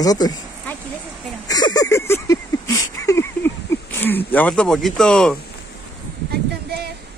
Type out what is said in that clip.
Aquí les espero. Ya falta poquito. Al Thunder.